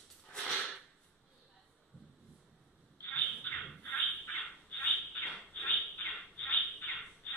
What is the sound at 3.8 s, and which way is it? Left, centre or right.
Squawk, left.